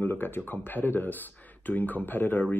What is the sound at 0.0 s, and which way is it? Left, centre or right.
Speech, left.